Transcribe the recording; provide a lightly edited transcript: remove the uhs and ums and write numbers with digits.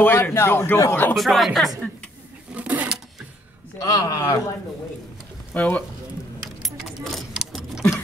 What? No, Go for it. I'm trying this. Wait, what?